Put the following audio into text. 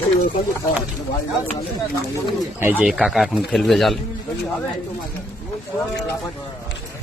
এই যে কাকা এখন ফেলবে জাল।